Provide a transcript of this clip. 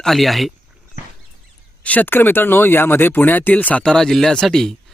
आली आहे. शेतकरी मित्रांनो, यामध्ये पुण्यातील सातारा जिल्ह्यासाठी.